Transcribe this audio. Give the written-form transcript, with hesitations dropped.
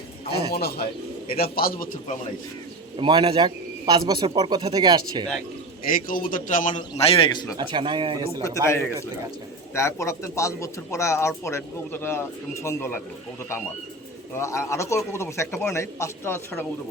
আমার মনে হয় এটা 5 বছর পর আমার আইছে। ময়না যাক, 5 বছর পর কোথা থেকে আসছে? দেখ, এই কবুতরটা আমার নাই হয়ে গেছিল। আচ্ছা, নাই হয়ে গেছিল, মানে উপরে নাই হয়ে গেছিল। আচ্ছা। তারপর আপনার 5 বছর পরে আর পরে কবুতরটা কেমন সন্দেহ লাগলো, কবুতরটা আমার। তো আরো কবুতর পড়ছে, একটা পরে নাই, 5টা 6টা কবুতর।